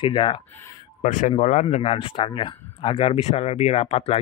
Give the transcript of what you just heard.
tidak bersenggolan dengan stangnya, agar bisa lebih rapat lagi.